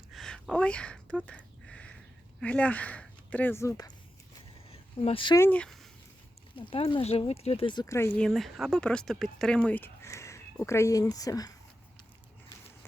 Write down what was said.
Ой, тут гля, тризуб в машині. Напевно, живуть люди з України або просто підтримують українців.